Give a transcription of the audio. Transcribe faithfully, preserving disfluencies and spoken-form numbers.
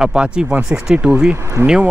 Apache one sixty two V new.